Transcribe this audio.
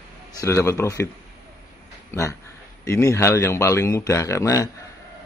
Sudah dapat profit. Nah, ini hal yang paling mudah karena